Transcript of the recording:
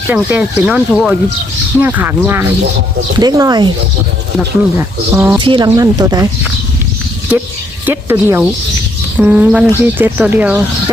ตั้งแต่ไปนอนพออยู่เนี่ยขางงาอยู่ เด็กน้อย บักนี่ล่ะ อ๋อที่หลังนั่นตัวใด 7 7ตัวเดียว อืมบ้านเลขที่7ตัวเดียว